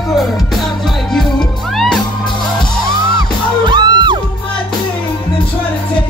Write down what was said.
Act like you. I would rather do my thing than try to take.